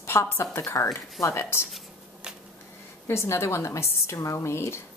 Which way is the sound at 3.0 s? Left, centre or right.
Left.